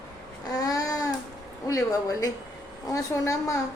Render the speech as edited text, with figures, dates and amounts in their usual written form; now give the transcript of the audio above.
উলে বাবালে, আমার সোনা মা।